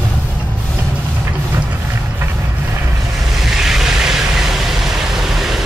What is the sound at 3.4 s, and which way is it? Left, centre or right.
Vehicle, centre.